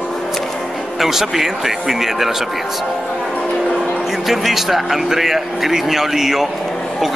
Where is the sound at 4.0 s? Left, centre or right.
Centre.